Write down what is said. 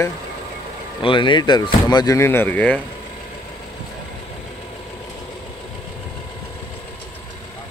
நல்லா நீட்டாக இருக்குது, செம்ம ஜென்யூனாக இருக்குது.